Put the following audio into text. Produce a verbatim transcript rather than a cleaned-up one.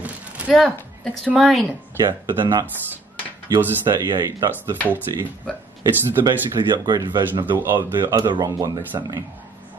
Yeah, next to mine. Yeah, but then that's... Yours is thirty-eight, that's the forty. What? It's the, basically the upgraded version of the, of the other wrong one they sent me.